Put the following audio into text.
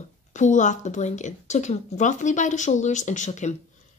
Pulled off the blanket, took him roughly by the shoulders and shook him.